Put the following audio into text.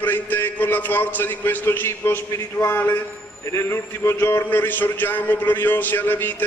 In te con la forza di questo cibo spirituale e nell'ultimo giorno risorgiamo gloriosi alla vita.